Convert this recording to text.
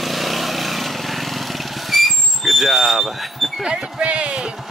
Good job. Very brave.